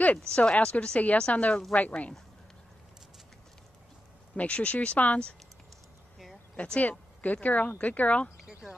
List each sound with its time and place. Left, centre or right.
0.0 s speech: left
4.4 s speech: left
6.8 s speech: left
8.5 s a sound: centre